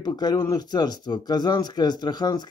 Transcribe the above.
Покоренных царства: Казанское, Астраханское.